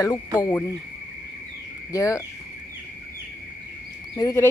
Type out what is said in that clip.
ลูกปูน เยอะ ไม่รู้จะได้